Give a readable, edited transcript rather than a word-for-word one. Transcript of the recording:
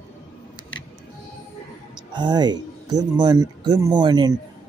Hi, good morning.